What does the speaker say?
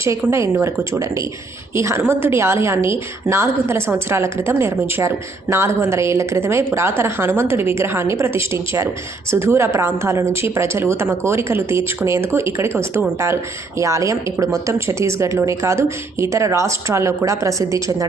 చేయకుండా ఎండ్ వరకు చూడండి. ఈ హనుమంతుడి ఆలయాన్ని 400 సంవత్సరాల క్రితం నిర్మించారు. 400 ఏళ్ల క్రితమే పురాతన హనుమంతుడి విగ్రహాన్ని ప్రతిష్ఠించారు. సుదూర ప్రాంతాల నుంచి ప్రజలు తమ కోరికలు తీర్చుకునేందుకు ఇక్కడికి వస్తూ ఉంటారు. ఈ ఆలయం ఇప్పుడు మొత్తం ఛత్తీస్గఢ్లోనే కాదు, ఇతర రాష్ట్రాల్లో కూడా ప్రసిద్ధి చెందడం.